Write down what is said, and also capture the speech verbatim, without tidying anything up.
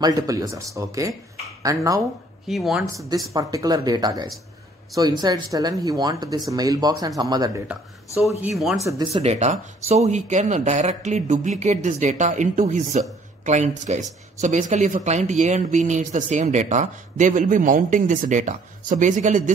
Multiple users. Okay, and now he wants this particular data, guys. So inside Stellan he wants this mailbox and some other data. So he wants this data, so he can directly duplicate this data into his clients, guys. So basically if a client A and B needs the same data, they will be mounting this data. So basically this